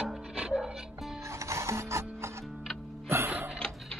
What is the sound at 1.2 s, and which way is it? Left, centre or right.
Music, right.